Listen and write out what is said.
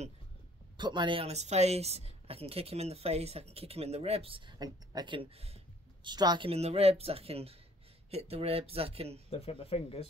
Put my knee on his face, I can kick him in the face, I can kick him in the ribs, and I can strike him in the ribs, I can hit the ribs, I can... Don't forget my fingers.